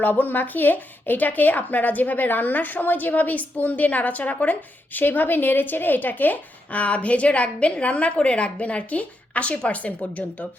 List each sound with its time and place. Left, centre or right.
0.0 s speech: left